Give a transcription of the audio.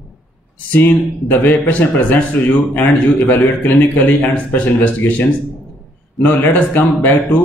seen the way patient presents to you and you evaluate clinically and special investigations. Now let us come back to